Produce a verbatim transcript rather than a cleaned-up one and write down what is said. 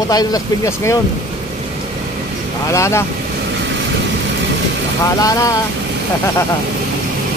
Tayo ng Las Piñas ngayon. Bahala na. Bahala na.